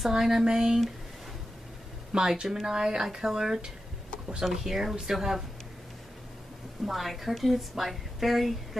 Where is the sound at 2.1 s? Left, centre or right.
Centre.